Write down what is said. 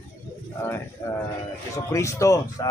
Jesu Cristo sa